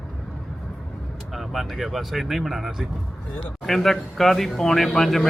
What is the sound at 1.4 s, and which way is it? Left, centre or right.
A man's voice, centre.